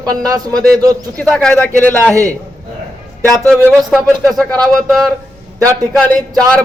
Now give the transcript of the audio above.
50 मध्ये जो चुकीचा कायदा केलेला आहे त्याचं व्यवस्थापन कसं करावं, तर त्या ठिकाणी चार.